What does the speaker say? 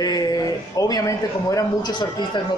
Obviamente, como eran muchos artistas, no